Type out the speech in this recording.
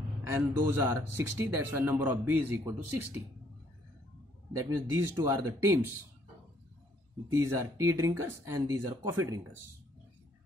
and those are 60. That's why number of B is equal to 60. That means these two are the teams. These are tea drinkers and these are coffee drinkers.